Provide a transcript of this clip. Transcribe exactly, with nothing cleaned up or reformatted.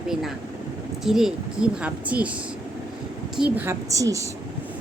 না। কিরে, কী ভাবছিস, কী ভাবছিস?